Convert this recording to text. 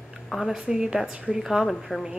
Honestly, that's pretty common for me.